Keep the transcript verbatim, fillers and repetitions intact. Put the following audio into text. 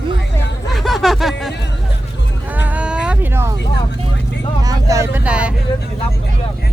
อ่าพี่น้อง ห่างไกลปานใด